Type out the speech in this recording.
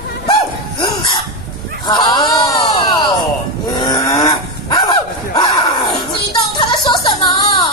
好。激动，他在说什么？